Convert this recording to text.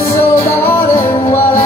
そばで笑。